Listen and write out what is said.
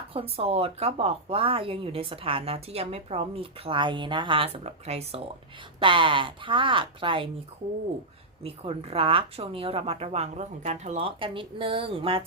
คนโสดก็บอกว่ายังอยู่ในสถานะที่ยังไม่พร้อมมีใครนะคะสำหรับใครโสด แต่ถ้าใครมีคู่ มีคนรักช่วงนี้ระมัดระวังเรื่องของการทะเลาะกันนิดนึงมา